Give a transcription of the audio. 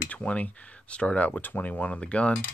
20. Start out with 21 on the gun.